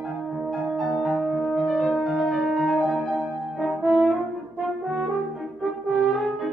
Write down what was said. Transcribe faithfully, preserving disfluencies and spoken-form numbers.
(no speech)